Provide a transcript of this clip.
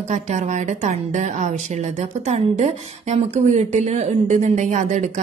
കറ്റാർവാഴയുടെ തണ്ട് ആവശ്യമുള്ളത്. അപ്പോൾ തണ്ട് നമുക്ക് വീട്ടിൽ ഉണ്ടെന്നുണ്ടെങ്കിൽ അതെടുക്കാം.